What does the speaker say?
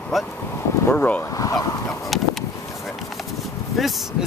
What? We're rolling. Oh, no, okay. All right. This is